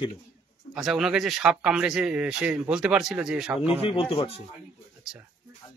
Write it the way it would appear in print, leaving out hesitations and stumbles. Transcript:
আচ্ছা, ওনাকে যে সাপ কামড়েছে সে বলতে পারছিল যে সাপ নিজেই বলতে পারছে। আচ্ছা।